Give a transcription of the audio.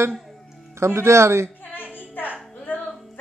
Come to Daddy. Can I eat the little